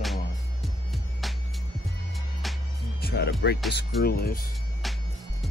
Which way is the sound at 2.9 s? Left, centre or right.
Left.